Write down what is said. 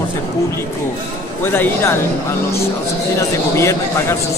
Público, pueda ir a las oficinas de gobierno y pagar sus